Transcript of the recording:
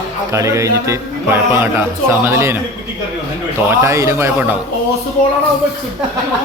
കളി കഴിഞ്ഞിട്ട് കുഴപ്പം കേട്ടാ, സമനിലേനു. തോറ്റാ ഇതിലും കുഴപ്പമുണ്ടാവും.